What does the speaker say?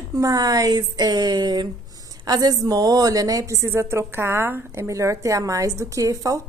Mas, às vezes molha, né? Precisa trocar, é melhor ter a mais do que faltar.